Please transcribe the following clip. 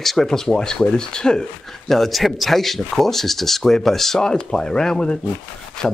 X squared plus y squared is 2. Now the temptation, of course, is to square both sides, play around with it, and sub